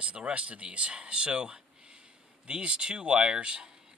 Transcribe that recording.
The rest of these. So these two wires